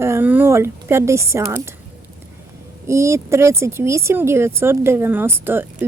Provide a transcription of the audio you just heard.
0,50 і 38 990.